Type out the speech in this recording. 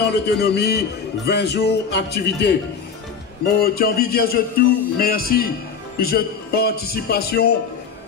Lotonomi, 20 zour aktivite. Mo ti anvi dir zot tou mersi pou zot partisipasion.